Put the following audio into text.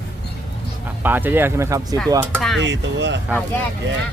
อ่ะป๋าจะแยกใช่ไหมครับสี่ตัว ใช่ สี่ตัว ครับ แยก แยก นะ